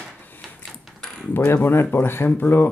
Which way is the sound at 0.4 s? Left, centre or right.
Centre.